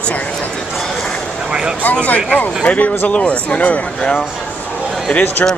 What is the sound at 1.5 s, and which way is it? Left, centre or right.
Vehicle, centre.